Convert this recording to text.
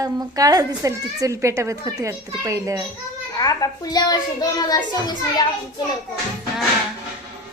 मग काळं दिसेल की चूल पेटवत होते वाटतं पहिलं. आता पुढल्या वर्षी 2026 मध्ये आपण कलर करू. हा.